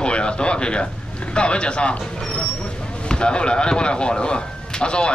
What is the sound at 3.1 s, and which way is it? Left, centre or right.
Speech, left.